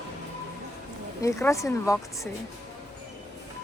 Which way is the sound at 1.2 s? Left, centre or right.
Centre.